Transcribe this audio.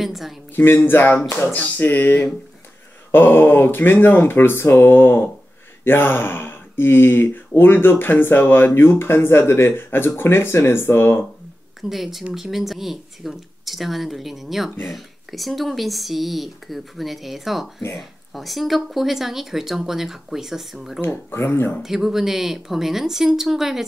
김앤장입니다. 김앤장 역시. 김앤장은 벌써 야, 이 old 판사와 new 판사들의 아주 connection에서. 근데 지금 김앤장이 지금 주장하는 논리는요. 예. 그 신동빈 씨 그 부분에 대해서 예. 신격호 회장이 결정권을 갖고 있었으므로 그럼요. 대부분의 범행은 신총괄